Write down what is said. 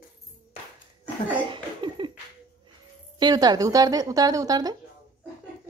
फिर उतार दे, उतार दे, उतार दे, उतार दे।